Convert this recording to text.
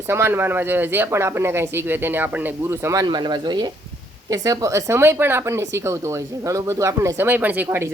સમાન માનવા જોઈએ. જે પણ આપણને કંઈ શીખવે તેને આપણને ગુરુ સમાન માનવા જોઈએ. કે સમય પણ આપણને શીખવતો હોય છે, ઘણું બધું આપણને સમય પણ શીખવાડી.